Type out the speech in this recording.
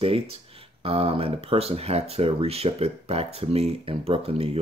Date, and the person had to reship it back to me in Brooklyn, New York.